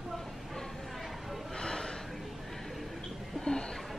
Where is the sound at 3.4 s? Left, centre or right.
Centre.